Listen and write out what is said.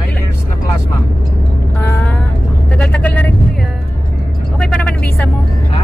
9 years na plus, ma'am. Ah, tagal-tagal na rin, kuya. Okay pa naman ang visa mo.